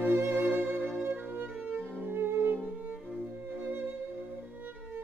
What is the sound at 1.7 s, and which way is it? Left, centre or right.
Cello, right.